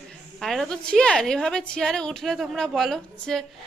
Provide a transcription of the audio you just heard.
আর এটা তো চেয়ার, এভাবে চেয়ারে উঠলে তোমরা বলো যে।